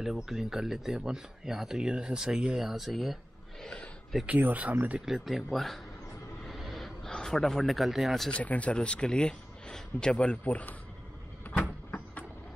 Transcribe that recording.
पहले वो क्लीन कर लेते हैं अपन। यहाँ तो ये सही है, यहाँ सही है। देखिए और सामने देख लेते हैं एक बार। फटाफट निकलते हैं यहाँ से सेकंड सर्विस के लिए जबलपुर।